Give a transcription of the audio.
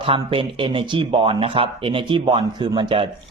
ทำเป็น energy ball นะครับ energy ball คือมันจะ